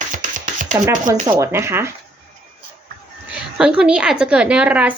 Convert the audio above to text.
สำหรับคนโสดนะคะ คนคนนี้อาจจะเกิดในรา